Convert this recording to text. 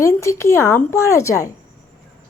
Train থেকে আম পাড়া যায়।